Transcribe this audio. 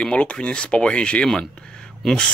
Tem um maluco vendendo esse Power Ranger, mano. Um.